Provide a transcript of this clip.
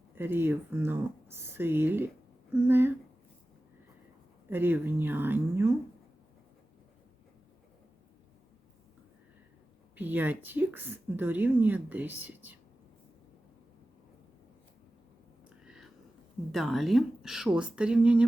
Рівносильне рівнянню 5х дорівнює 10. Далі шосте рівняння.